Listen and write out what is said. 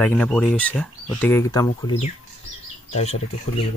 কিনে পৰি গৈছে, গতিকে এইকেইটা মই খুলি দিম, তাৰপিছত এইটো খুলি আহিব।